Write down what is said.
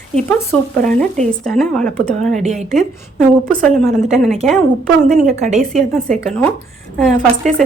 இப்போ சூப்பரான டேஸ்ட்டான வாழைப்பூ தோரன் ரெடி ஆகிட்டு. நான் உப்பு சொல்ல மறந்துட்டேன்னு நினைக்கிறேன். உப்பை வந்து நீங்கள் கடைசியாக தான் சேர்க்கணும். ஃபஸ்ட்டே.